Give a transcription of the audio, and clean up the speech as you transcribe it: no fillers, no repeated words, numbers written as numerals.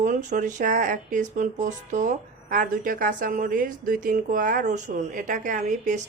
সরিষা, 1 স্পুন পোস্ত আর 2টা কাঁচামরিচ, 2-3 কোয়া রসুন। এটাকে আমি পেস্ট।